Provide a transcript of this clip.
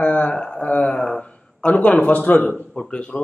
అనుకున్నాను ఫస్ట్ రోజు ప్రొడ్యూసరు.